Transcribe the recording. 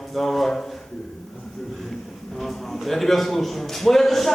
Давай. Ага. Я тебя слушаю. Моя душа.